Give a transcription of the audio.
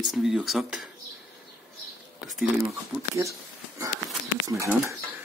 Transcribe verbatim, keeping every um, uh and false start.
Letzten Video gesagt, dass die da immer kaputt geht. Jetzt mal schauen.